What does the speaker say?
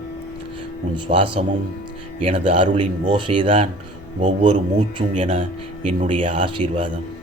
உன் சுவாசமும் எனது அருளின் ஓசைதான் ஒவ்வொரு மூச்சும் என என்னுடைய ஆசீர்வாதம்.